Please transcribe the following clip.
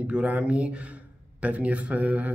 Biurami, pewnie w